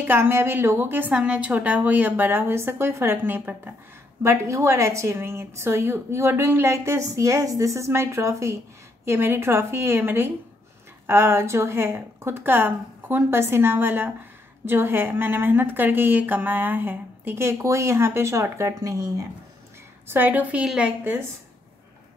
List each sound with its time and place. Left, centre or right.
0.0 s a woman's voice: right
1.1 s a woman's voice: centre
4.2 s a woman's voice: right
18.9 s speech: right
20.1 s a woman's voice: right
20.6 s a woman's voice: centre